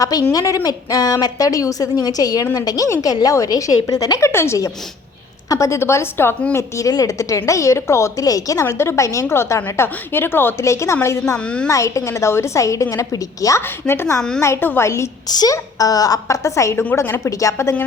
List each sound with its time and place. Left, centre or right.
0.0 s a woman's voice: left
4.3 s a woman's voice: left
8.6 s a woman's voice: left
11.3 s a woman's voice: centre
11.7 s a woman's voice: left
13.6 s a woman's voice: left
14.2 s a woman's voice: centre
14.4 s a woman's voice: left
15.3 s a woman's voice: left
16.7 s a woman's voice: left